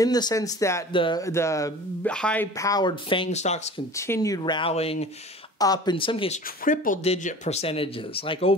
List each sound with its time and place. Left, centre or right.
0.0 s speech: centre
3.9 s speech: centre